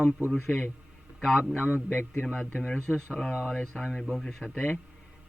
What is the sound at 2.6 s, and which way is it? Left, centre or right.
Speech, left.